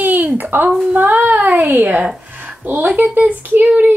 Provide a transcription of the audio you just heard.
Oh my! Look at this cutie.